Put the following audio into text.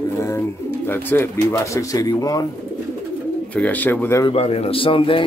And that's it. BROC 681. Figure I share with everybody on a Sunday.